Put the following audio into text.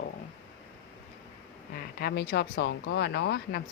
2ถ้าไม่ชอบ 2 ก็เนาะนำ